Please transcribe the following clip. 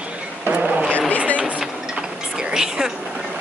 Yeah, these things, scary.